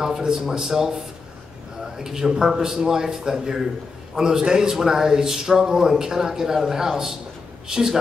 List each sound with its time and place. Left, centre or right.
0.0 s a man's voice: centre
2.0 s a man's voice: centre